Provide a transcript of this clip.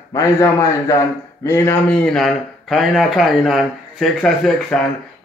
Minds a minds and mean a mean and kind a kind and sex a sex and.